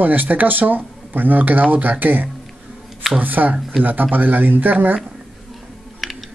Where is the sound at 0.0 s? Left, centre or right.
Right.